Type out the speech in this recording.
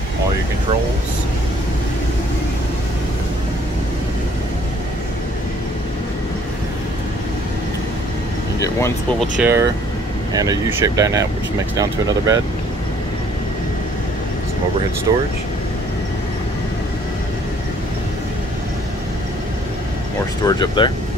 All your controls. You get one swivel chair and a U-shaped dinette, which makes down to another bed. Some overhead storage. More storage up there.